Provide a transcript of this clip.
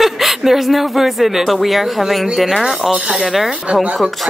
There's no booze in it. So we are having dinner all together. Home-cooked.